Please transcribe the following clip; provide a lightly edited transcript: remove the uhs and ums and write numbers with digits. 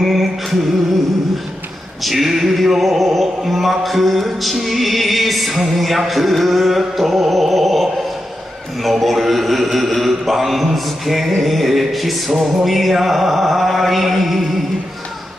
区十両幕内三役と昇る番付競い合い。